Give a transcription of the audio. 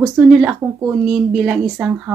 Gusto nila akong kunin bilang isang